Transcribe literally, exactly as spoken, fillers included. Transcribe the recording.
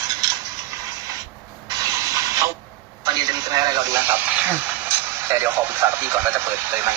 เอาตอนเย็นจะมีเซอร์ไพรส์อะไรเราดูนะครับ แต่เดี๋ยวขอปรึกษากับพี่ก่อนว่าจะเปิดเลยไหม